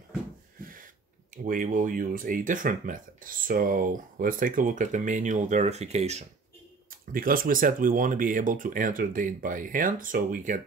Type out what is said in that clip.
We will use a different method. So let's take a look at the manual verification. Because we said we want to be able to enter date by hand, so we get